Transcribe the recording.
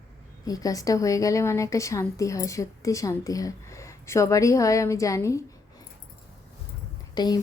এই কাজটা হয়ে গেলে মানে একটা শান্তি হয়, সত্যি শান্তি হয়, সবারই হয় আমি জানি। একটা।